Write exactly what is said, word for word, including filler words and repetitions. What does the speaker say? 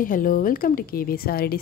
Hello, welcome to K V Saree.